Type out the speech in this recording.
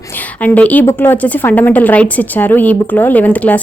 And ఈ బుక్లో వచ్చేసి ఫండమెంటల్ రైట్స్ ఇచ్చారు. ఈ బుక్లో 11th class.